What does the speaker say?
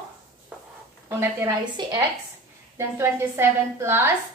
Ang natira ay si x. Then 27 plus